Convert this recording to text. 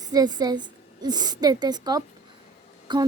Stéthoscope.